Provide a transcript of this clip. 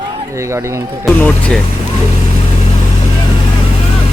এই গাড়ি কিন্তু নড়ছে।